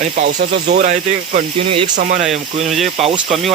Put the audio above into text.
आणि पावसाचा जोर आहे ते कंटिन्यू एक समान आहे, म्हणजे पाऊस कमी.